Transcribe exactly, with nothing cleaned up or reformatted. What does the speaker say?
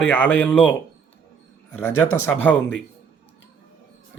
ఆలయంలో రజత సభ ఉంది.